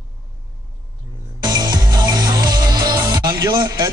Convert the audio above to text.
Ангела.